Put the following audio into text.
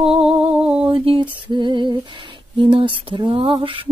и на страшный.